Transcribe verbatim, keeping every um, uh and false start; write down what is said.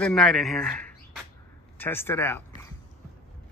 The night in here. Test it out.